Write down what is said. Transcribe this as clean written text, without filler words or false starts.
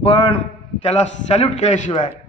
पण त्याला सॅल्यूट केल्याशिवाय.